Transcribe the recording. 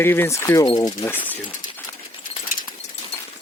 Рівенською областю.